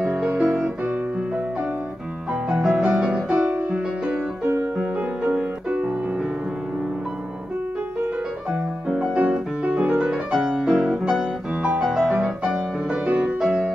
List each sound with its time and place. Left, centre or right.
0.0 s music: centre
2.5 s music: centre
8.9 s piano: centre
9.2 s music: centre
10.9 s piano: centre
11.9 s music: centre